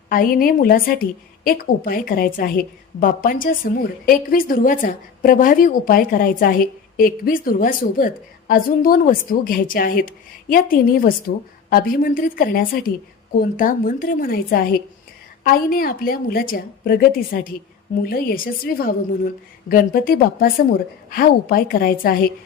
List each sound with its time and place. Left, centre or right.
0.1 s a woman's voice: left